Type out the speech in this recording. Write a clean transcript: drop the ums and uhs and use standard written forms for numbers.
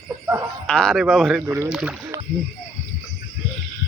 আরে বাবা রে, ধরে ফেলছে।